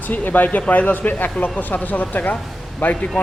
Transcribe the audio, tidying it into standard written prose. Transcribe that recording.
এই বাইকের প্রাইস আসবে 1,27,000 টাকা। বাইকটি।